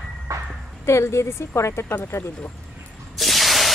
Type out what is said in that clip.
তেল দিয়ে দিছি, কড়াইতে টমেটো দিয়ে দেবো।